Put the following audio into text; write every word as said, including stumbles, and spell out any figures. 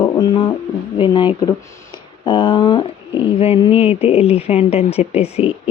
ఉన్న వినాయకుడు. ఇవన్నీ అయితే ఎలిఫెంట్ అని చెప్పేసి.